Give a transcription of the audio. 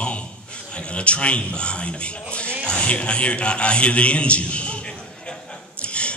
On. I got a train behind me. I hear the engine.